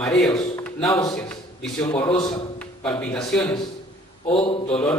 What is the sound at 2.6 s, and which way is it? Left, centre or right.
A man's voice, centre.